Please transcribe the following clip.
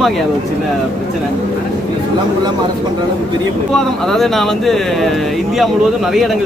அது ஒரு சின்ன பிரச்சனை. சொல்லாம கொள்ளாம அரெஸ்ட் பண்ற அளவுக்கு பெரிய விவாதம். அதாவது நான் வந்து இந்தியா முழுவதும் நிறைய இடங்கள்.